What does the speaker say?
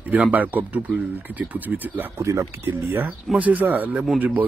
Epi n ap ba l kòb tou pou l kite pou ti pitit la kote l ap kite li a. Mwen se sa, lè Bondye ba w.